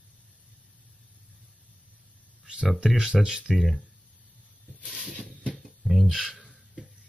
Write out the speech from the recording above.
63, 64. Меньше.